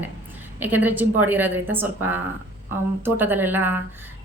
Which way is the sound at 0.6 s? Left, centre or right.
Centre.